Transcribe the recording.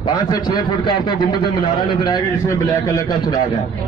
5 से 6 फुट का आपको गुंबद मीनारा नजर आएगा, जिसमें ब्लैक कलर का सुराग है।